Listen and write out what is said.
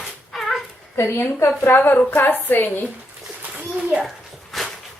Карінка, права рука синій. Є.